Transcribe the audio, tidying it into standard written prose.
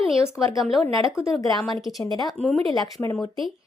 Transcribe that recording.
నియోజకవర్గంలో నడకుదురు గ్రామానికి చెందిన ముమ్మిడి లక్ష్మణమూర్తి